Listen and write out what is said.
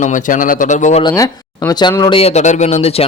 நம்ம சேனலை தொடர்பு கொள்ளுங்க. நம்ம சேனலுடைய தொடர்பு எண் வந்து